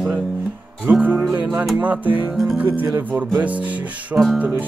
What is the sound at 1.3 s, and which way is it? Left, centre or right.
Speech, right.